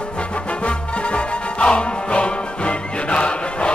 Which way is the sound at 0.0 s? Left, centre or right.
Left.